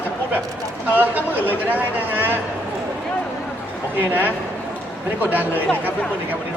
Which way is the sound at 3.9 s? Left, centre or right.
Right.